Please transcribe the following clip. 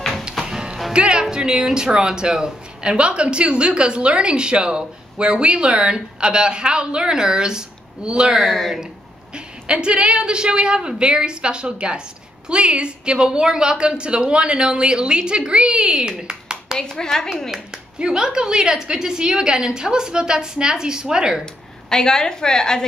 Good afternoon, Toronto, and welcome to Luca's Learning Show, where we learn about how learners learn. And today on the show, we have a very special guest. Please give a warm welcome to the one and only Lita Green. Thanks for having me. You're welcome, Lita. It's good to see you again. And tell us about that snazzy sweater. I got it as a